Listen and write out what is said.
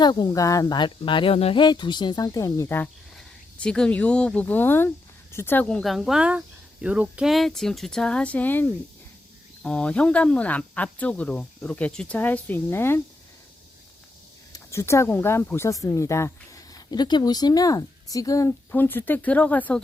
공간 마련을 해 두신 상태입니다. 지금 이 부분 주차 공간과 요렇게 지금 주차하신 현관문 앞쪽으로 이렇게 주차할 수 있는 주차 공간 보셨습니다. 이렇게 보시면 지금 본 주택 들어가서도